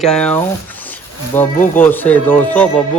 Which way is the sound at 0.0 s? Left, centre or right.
Centre.